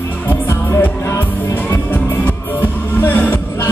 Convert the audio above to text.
ของสาวเล่นน้ำ แม่